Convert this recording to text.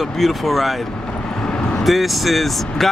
A beautiful ride. This is,